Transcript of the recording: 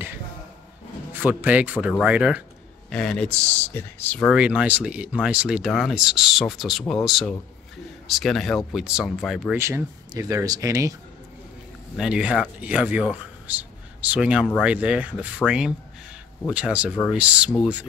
Footpeg for the rider, and it's very nicely done. It's soft as well, so it's gonna help with some vibration if there is any. And then you have your swing arm right there, the frame, which has a very smooth